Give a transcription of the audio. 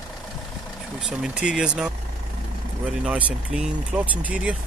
Show you some interiors now. Very nice and clean cloth interior.